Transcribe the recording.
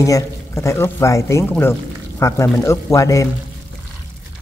Nha, có thể ướp vài tiếng cũng được, hoặc là mình ướp qua đêm.